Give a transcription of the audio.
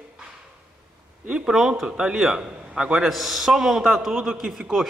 E pronto, tá ali, ó. Agora é só montar tudo que ficou.